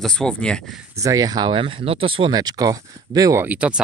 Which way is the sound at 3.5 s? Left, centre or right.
Right.